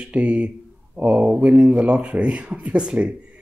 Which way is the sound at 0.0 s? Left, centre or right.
Centre.